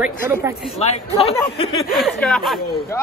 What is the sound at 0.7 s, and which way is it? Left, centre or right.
Speech, left.